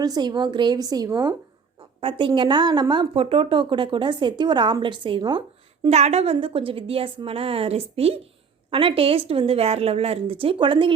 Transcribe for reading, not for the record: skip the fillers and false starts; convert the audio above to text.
செய்வோம், கிரேவி செய்வோம். பார்த்திங்கன்னா நம்ம பொட்டோட்டோ கூட சேர்த்து ஒரு ஆம்லெட் செய்வோம். இந்த அடை வந்து கொஞ்சம் வித்தியாசமான ரெசிபி. ஆனால் டேஸ்ட் வந்து வேறு லெவலாக இருந்துச்சு. குழந்தைங்களுக்கு.